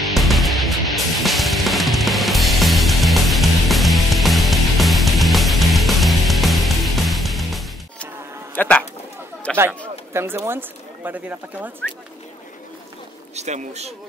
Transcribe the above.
Já está. Já Bem, estamos aonde? Bora virar para aquele lado? Estamos.